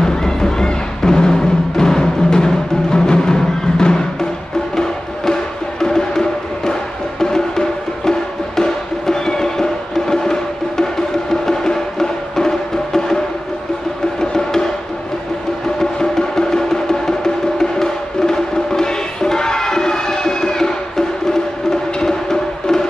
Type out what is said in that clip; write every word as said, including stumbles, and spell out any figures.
(no speech)